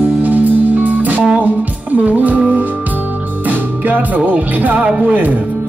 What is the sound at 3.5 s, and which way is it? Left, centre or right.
Music, right.